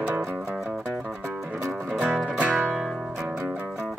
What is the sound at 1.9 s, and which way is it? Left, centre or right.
Music, centre.